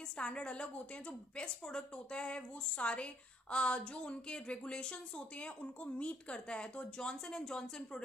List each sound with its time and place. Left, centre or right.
0.2 s speech: centre